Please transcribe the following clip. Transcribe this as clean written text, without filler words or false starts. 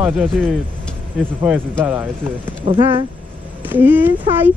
那就去 Express 再来一次。我看已经差一。